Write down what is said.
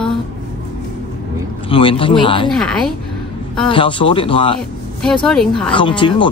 Nguyễn Thanh Hải. Theo số điện thoại. Theo số điện thoại 09.